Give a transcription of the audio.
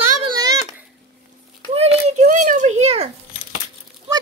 Lava Lamp! What are you doing over here? What?